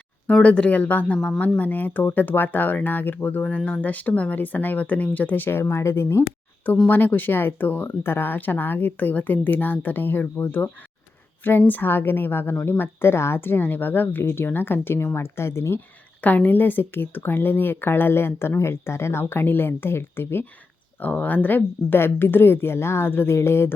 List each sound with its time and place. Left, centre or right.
0.4 s a woman's voice: left
3.4 s a woman's voice: left
5.5 s speech: left
6.8 s a woman's voice: left
14.3 s speech: left
16.2 s speech: left
21.0 s speech: left